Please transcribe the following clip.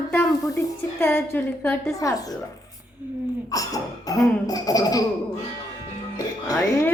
தான் பிடிச்சி தர சொல்லி கேட்டு சாப்பிடுவான்.